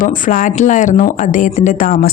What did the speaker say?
ഫ്ലാറ്റിലായിരുന്നു അദ്ദേഹത്തിന്റെ താമസം.